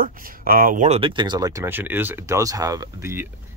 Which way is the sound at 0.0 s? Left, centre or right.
Right.